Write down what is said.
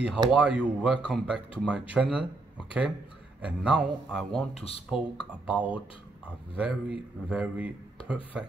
How are you? Welcome back to my channel. Okay, and now I want to spoke about a very, very perfect.